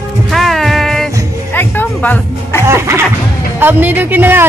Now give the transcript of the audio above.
Hi, ekdom bhal. Apni tu kineka?